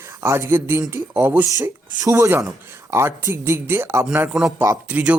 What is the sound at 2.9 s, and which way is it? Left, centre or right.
Speech, right.